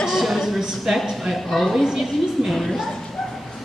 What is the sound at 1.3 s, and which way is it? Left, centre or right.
A woman's voice, centre.